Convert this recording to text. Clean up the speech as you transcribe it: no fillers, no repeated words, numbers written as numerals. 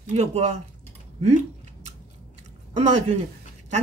이거 응? 엄마가 주는.